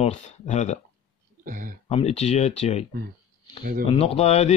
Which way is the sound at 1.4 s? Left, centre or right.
Right.